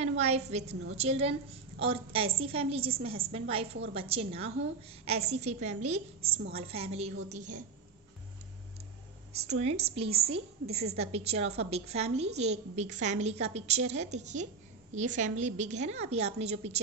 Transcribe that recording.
And wife with no children. और ऐसी family जिसमें हस्बैंड वाइफ और बच्चे ना हों, ऐसी family small family होती है। Students, please see, this is the picture of a big family. ये एक बिग फैमिली का पिक्चर है। देखिए, ये फैमिली बिग है ना, अभी आपने जो पिक्चर।